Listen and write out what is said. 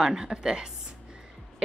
Of this.